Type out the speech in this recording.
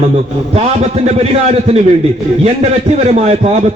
പാപത്തിന്റെ പരിഹാരത്തിന് വേണ്ടി, എന്റെ വ്യക്തിപരമായ പാപ.